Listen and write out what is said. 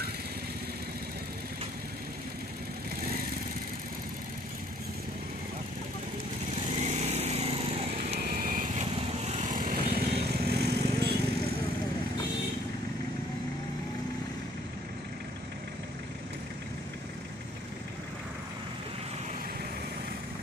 (no speech)